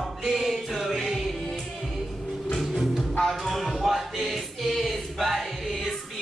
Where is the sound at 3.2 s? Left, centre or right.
Centre.